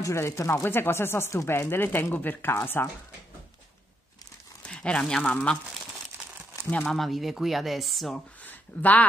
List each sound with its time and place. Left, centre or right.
0.0 s speech: left
4.6 s speech: centre
6.9 s speech: centre
8.5 s a sound: left